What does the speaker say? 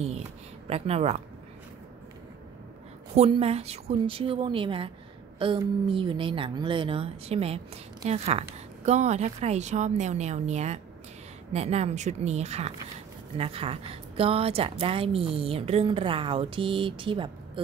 Ragnarok คุ้นไหมคุ้นชื่อพวกนี้ไหมเออมีอยู่ในหนังเลยเนาะใช่ไหมเนี่ยค่ะ ก็ถ้าใครชอบแนวแนวเนี้ย แนะนำชุดนี้ค่ะนะคะ ก็จะได้มีเรื่องราวที่แบบ